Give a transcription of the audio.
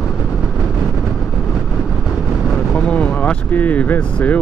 Como eu acho que venceu.